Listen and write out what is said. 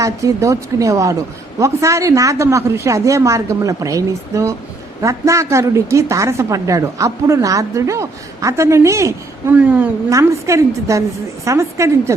దోచుకునేవాడు. ఒకసారి నారద మహర్షి అదే మార్గంలో ప్రయాణిస్తూ రత్నాకరుడికి తారసపడ్డాడు. అప్పుడు నారదుడు అతనిని సంస్కరించ.